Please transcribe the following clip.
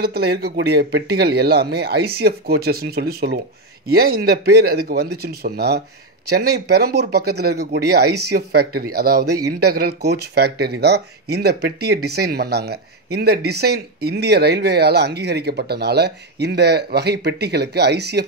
இடத்துல இருக்கக்கூடிய பெட்டிகள் எல்லாமே ஐசிஎஃப் கோச்சஸ்ன்னு சொல்லி சொல்லுவோம். ஏன் இந்த பேர் அதுக்கு வந்துச்சுன்னு சொன்னால், சென்னை பெரம்பூர் பக்கத்தில் இருக்கக்கூடிய ஐசிஎஃப் ஃபேக்டரி, அதாவது integral coach factory தான் இந்த பெட்டியை டிசைன் பண்ணாங்க. இந்த டிசைன் இந்திய ரயில்வேயால் அங்கீகரிக்கப்பட்டனால இந்த வகை பெட்டிகளுக்கு ஐசிஎஃப்.